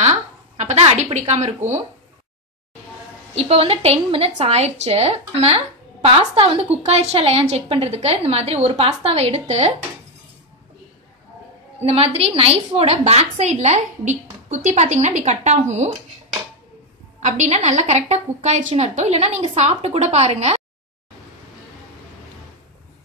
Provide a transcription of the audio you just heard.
அப்பதான் அடி பிடிக்காம இருக்கும். இப்போ வந்து 10 மினிட்ஸ் ஆயிடுச்சு. நம்ம பாஸ்தா வந்து குக் ஆயிடுச்சா இல்லையான்னு செக் பண்றதுக்கு இந்த மாதிரி ஒரு பாஸ்தாவை எடுத்து இந்த மாதிரி நைஃபோட பேக் சைட்ல இப்படி குத்தி பாத்தீங்கன்னா இப்படி கட் ஆகும். அப்படின்னா நல்லா கரெக்டா குக் ஆயிடுச்சுன்னு அர்த்தம். இல்லைன்னா நீங்க சாப்பிட்டு கூட பாருங்க.